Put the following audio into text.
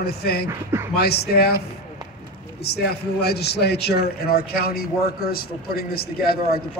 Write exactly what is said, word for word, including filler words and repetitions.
Want to thank my staff, the staff of the legislature, and our county workers for putting this together, our department.